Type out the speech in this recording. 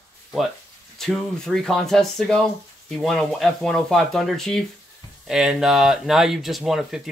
What, 2-3 contests ago? He won a F-105 Thunderchief, and now you've just won a